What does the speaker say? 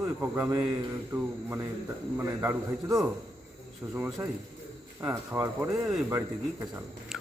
ওই প্রোগ্রামে একটু মানে মানে দারু খাইছে তো শ্বশুরমশাই, হ্যাঁ, খাওয়ার পরে ওই বাড়িতে গিয়ে কেঁচাল।